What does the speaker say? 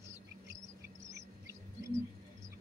(no speech)